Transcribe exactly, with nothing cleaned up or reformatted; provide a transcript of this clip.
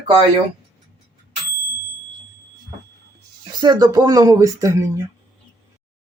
Все до повного вистигнення.